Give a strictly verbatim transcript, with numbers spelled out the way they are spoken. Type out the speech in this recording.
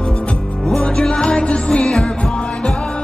Would you like to see her point of